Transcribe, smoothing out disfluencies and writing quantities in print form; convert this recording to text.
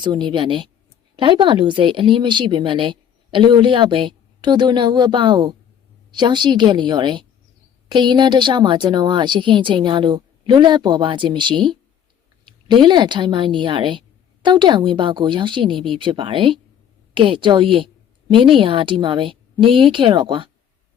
ဆိုနေပြန်တယ်။လိုက်ပါလိုစိတ်အလင်းမရှိပေမဲ့လည်းအလိုလျောက်ပဲထိုသူနှစ်ဦးအပေါင်းကိုရောက်ရှိခဲ့လေရောတယ်။ခရီးလမ်းတစ်လျှောက်မှာကျွန်တော်ကရခင်ချိန်များလိုလွတ်လပ်ပေါ်ပါခြင်းမရှိလေးလံထိုင်းမိုင်းနေရတယ်။တောက်တံဝင်ပေါက်ကိုရောက်ရှိနေပြီဖြစ်ပါတယ်။ကဲကြော်ကြီးမင်းနေရာဒီမှာပဲနေရေးခဲ့တော့ကွာ။